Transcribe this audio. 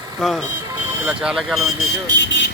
ఇలా చాలా కాలం చేసి.